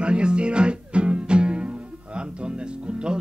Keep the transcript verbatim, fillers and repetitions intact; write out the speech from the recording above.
Не снимай. Антонеску.